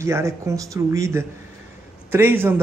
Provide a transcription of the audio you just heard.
De área construída, 3 andares.